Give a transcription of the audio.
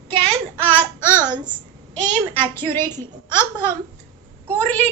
Can our ants aim accurately? अब हम correlate.